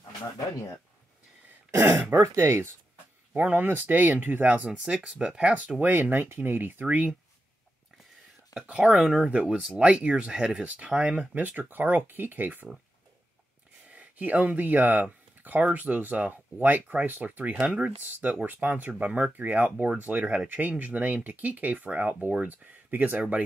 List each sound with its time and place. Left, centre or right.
1.7 s speech: right
2.1 s speech: right
2.4 s speech: right
4.7 s speech: centre; by 7.1 s right
8.6 s speech: right
11.3 s speech: right
13.8 s speech: right
17.6 s speech: right